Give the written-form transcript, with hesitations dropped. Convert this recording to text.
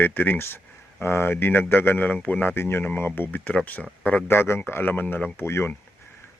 Letterings. Dinagdagan na lang po natin yun ng mga booby traps. Karagdagang kaalaman na lang po yun.